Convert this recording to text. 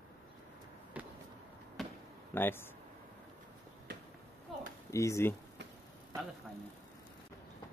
Nice. Easy. Ale fajnie.